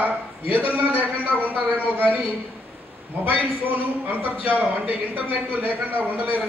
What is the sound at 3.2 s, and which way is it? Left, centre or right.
A man's voice, right.